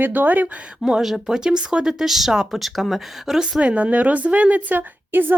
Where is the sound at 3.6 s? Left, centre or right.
Right.